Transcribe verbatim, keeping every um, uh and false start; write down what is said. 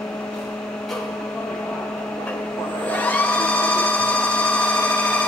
(no speech)